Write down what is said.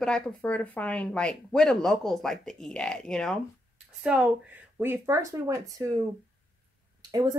But I prefer to find like where the locals like to eat at, you know? So we went to, it was a